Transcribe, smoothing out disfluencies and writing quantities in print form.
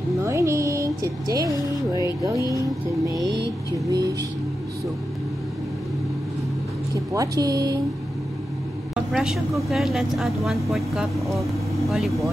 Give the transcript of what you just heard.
Good morning! Today we're going to make Jewish soup. Keep watching! A pressure cooker, let's add 1/4 cup of olive oil.